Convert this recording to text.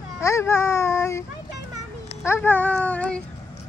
Bye-bye. Bye-bye, Mommy. Bye-bye.